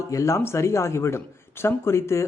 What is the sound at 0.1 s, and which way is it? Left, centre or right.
A man's voice, left.